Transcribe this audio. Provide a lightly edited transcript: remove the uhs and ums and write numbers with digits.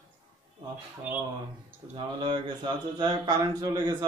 তো ঝামেলা হয়ে গেছে। আচ্ছা যাই হোক, কারেন্ট চলে গেছে।